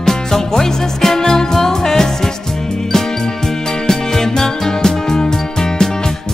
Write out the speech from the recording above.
São coisas que não vou resistir, não.